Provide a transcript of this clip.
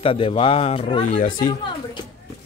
De barro y así.